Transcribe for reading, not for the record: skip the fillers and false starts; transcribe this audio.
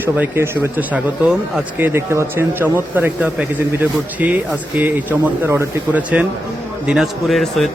সবাইকে শুভেচ্ছা স্বাগতম। আজকে দেখতে পাচ্ছেন চমৎকার একটা প্যাকেজিং ভিডিও করছি। আজকে এই চমৎকার অর্ডারটি করেছেন দিনাজপুরের সৈয়দ।